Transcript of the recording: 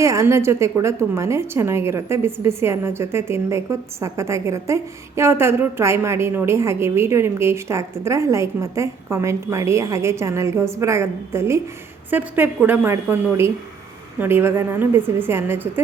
ಅನ್ನ ಜೊತೆ ಕೂಡ ತುಂಬಾ ಚೆನ್ನಾಗಿರುತ್ತೆ. ಬಿಸಿ ಬಿಸಿ ಅನ್ನ ಜೊತೆ ತಿನ್ನಬೇಕು, ಸಖತ್ತಾಗಿರುತ್ತೆ. ಯಾವತ್ತಾದರೂ ಟ್ರೈ ಮಾಡಿ ನೋಡಿ. ಹಾಗೆ ವಿಡಿಯೋ ನಿಮಗೆ ಇಷ್ಟ ಆಗ್ತಿದ್ರೆ ಲೈಕ್ ಮತ್ತು ಕಾಮೆಂಟ್ ಮಾಡಿ. ಹಾಗೆ ಚಾನಲ್ಗೆ ಹೊಸಬರಾಗದಲ್ಲಿ ಸಬ್ಸ್ಕ್ರೈಬ್ ಕೂಡ ಮಾಡ್ಕೊಂಡು ನೋಡಿ. ನೋಡಿ, ಇವಾಗ ನಾನು ಬಿಸಿ ಬಿಸಿ ಅನ್ನದ ಜೊತೆ.